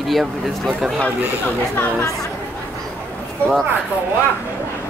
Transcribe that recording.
Just look at how beautiful the snow is. Look.